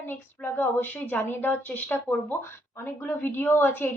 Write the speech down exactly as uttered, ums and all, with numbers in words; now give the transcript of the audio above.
Next ব্লগে অবশ্যই জানিয়ে দেওয়ার চেষ্টা করব। অনেকগুলো ভিডিও আছে।